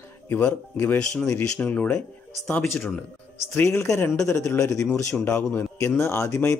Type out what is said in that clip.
ഇവർ ഗവേഷണ നിരീക്ഷണങ്ങളിലൂടെ സ്ഥാപിച്ചിട്ടുണ്ട്. സ്ത്രീകൾക്ക് രണ്ട് തരത്തിലുള്ള രതിമൂർച്ച ഉണ്ടാകുന്നു എന്ന് ആദ്യമായി